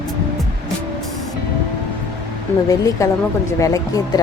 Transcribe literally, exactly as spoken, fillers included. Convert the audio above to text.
நம்ம வெள்ளிக்கிழமை கொஞ்சம் விளக்கேற்றுற.